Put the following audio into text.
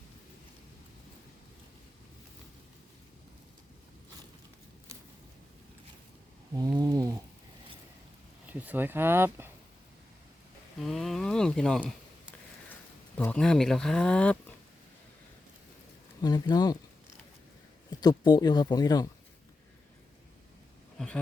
โอ้ สวยๆครับ พี่น้อง ดอกงามอีกแล้วครับ มาเลยพี่น้อง ตุบปุอยู่ครับผมพี่น้อง